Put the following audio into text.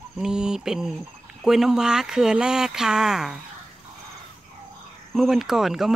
นี่เป็นกล้วยน้ำว้าเครือแรกค่ะ เมื่อวันก่อนก็